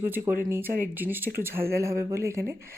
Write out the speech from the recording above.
কুচি করে নিয়েছি। আর এই জিনিসটা একটু ঝাল ঝাল হবে বলে এখানে।